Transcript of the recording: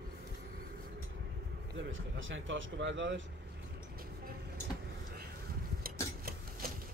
جمعش کن قشنگ، تاش کو بردارش.